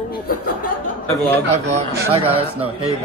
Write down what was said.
Hi vlog. Hi vlog. Hi guys. No, hey.